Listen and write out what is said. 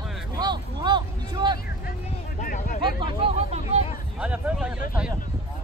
5号，5号，李秀恩。아니야, 패스 아니야, 패스 아니야.